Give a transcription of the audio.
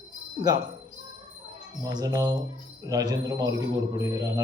गाव. माझं नाव राजेंद्र मारुती घोरपडे, राहणार.